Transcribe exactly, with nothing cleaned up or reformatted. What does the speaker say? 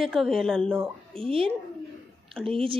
వేళల్లో, in leisure.